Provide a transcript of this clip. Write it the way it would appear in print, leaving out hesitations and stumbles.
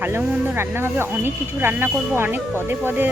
ভালো মন্দ রান্না হবে, অনেক কিছু রান্না করব, অনেক পদে পদে।